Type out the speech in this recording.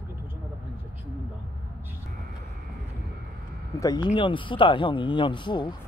도전하다가 진짜 죽는다. 그러니까 2년 후다, 형. 2년 후.